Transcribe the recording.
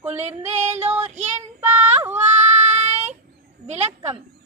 குளிர்ந்தேலோர் என் பாவாய். விளக்கம்.